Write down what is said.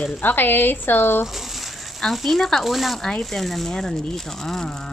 Okay, so, ang pinakaunang item na meron dito.